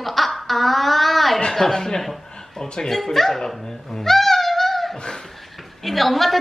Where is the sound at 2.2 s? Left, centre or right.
Centre.